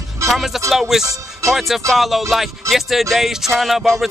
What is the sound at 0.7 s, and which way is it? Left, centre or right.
Music, centre.